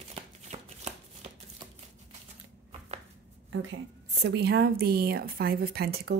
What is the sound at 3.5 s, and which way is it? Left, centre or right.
A woman's voice, right.